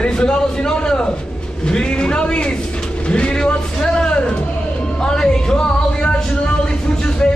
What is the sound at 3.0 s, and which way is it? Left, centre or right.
Music, left.